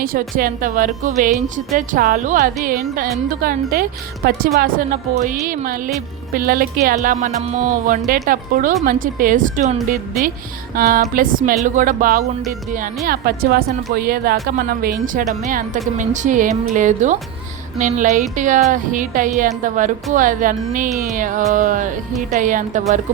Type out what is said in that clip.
వచ్చేంత వరకు వేయించితే చాలు. అది ఎందుకంటే పచ్చి వాసన పోయి మళ్ళీ పిల్లలకి అలా మనము వండేటప్పుడు మంచి టేస్ట్ ఉండిద్ది, ప్లస్ స్మెల్ కూడా బాగుండిద్ది అని ఆ పచ్చివాసన పోయేదాకా మనం వేయించడమే, అంతకు మించి ఏం లేదు. నేను లైట్గా హీట్ అయ్యేంత వరకు అది అన్నీ హీట్ అయ్యేంత వరకు.